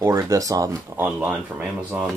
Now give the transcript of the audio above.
Ordered this online from Amazon.